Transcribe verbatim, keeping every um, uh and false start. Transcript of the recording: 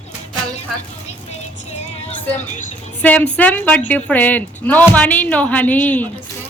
তাহলে থাক, same. Same same but different, no money no honey. Same.